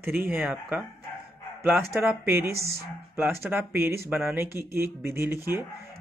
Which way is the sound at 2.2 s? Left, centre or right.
Right.